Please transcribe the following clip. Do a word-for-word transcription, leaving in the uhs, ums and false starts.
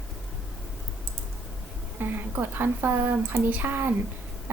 กด confirm condition.